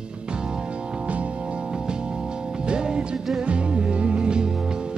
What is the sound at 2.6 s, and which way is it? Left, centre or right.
Music, right.